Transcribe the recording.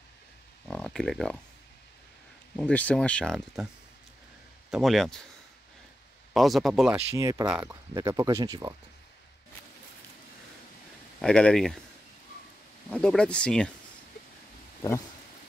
Ó, que legal. Não deixa de ser um achado, tá? Tamo olhando. Pausa pra bolachinha e pra água. Daqui a pouco a gente volta. Aí, galerinha. Uma dobradicinha. Tá?